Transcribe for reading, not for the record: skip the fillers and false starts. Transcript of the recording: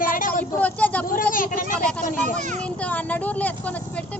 ఇప్పుడు వచ్చే జబ్బులు ఇంత నడూరులో ఎత్తుకొని వచ్చి పెడితే.